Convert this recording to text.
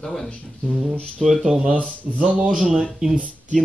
Давай начнем. Ну, что это у нас заложено инстинкт.